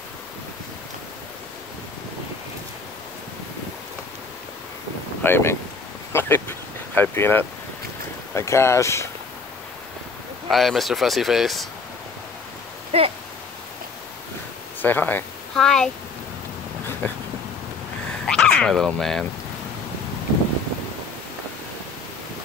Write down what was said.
Hi, Ming. Hi, Peanut. Hi, Cash. Hi, Mr. Fussy Face. Say hi. Hi. That's my little man.